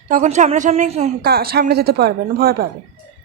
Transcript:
তখন সামনাসামনি সামনে যেতে পারবে না, ভয় পাবে।